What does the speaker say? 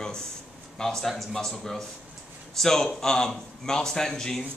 Growth. Myostatin's muscle growth. So myostatin gene.